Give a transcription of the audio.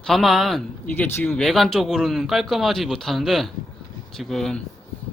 다만 이게 지금 외관적으로는 깔끔하지 못하는데 지금.